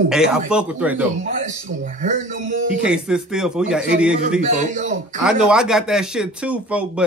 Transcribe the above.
Hey, I fuck with Threat though. My, that shit don't hurt no more. He can't sit still, folks. He got ADHD, folks. I know I got that shit too, folks, but.